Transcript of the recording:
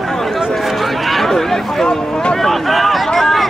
呢度呢個。